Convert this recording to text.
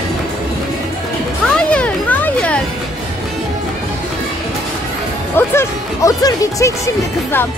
Hayır, hayır. Otur, otur, gidecek şimdi kızım.